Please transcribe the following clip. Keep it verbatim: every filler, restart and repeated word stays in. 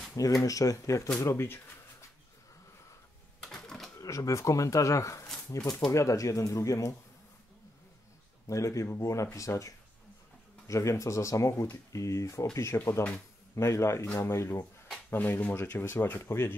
Nie wiem jeszcze, jak to zrobić, żeby w komentarzach nie podpowiadać jeden drugiemu. Najlepiej by było napisać, że wiem, co za samochód, i w opisie podam maila i na mailu, na mailu możecie wysyłać odpowiedzi.